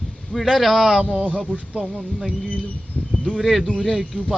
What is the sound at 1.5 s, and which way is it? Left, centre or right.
Speech, left.